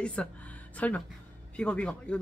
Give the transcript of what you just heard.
있어. 설명. 비거 비거. 이거.